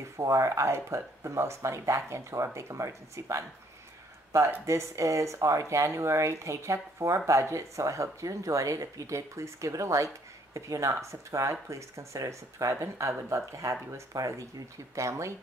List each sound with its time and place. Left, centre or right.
0.0 s speech: right
4.6 s speech: right